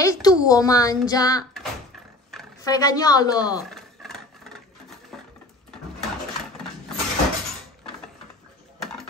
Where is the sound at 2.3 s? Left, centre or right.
Centre.